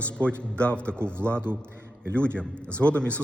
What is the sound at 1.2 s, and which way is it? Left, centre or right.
Speech, right.